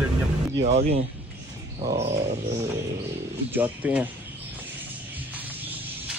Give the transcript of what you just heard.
ये आ गए हैं और जाते हैं।